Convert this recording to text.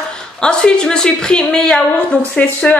Ensuite, je me suis pris mes yaourts, donc c'est ceux